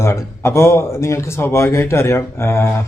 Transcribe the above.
അപ്പോൾ നിങ്ങൾക്ക് സ്വാഭാവികമായിട്ട് അറിയാം,